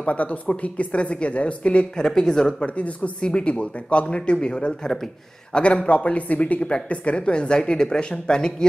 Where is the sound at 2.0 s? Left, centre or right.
Centre.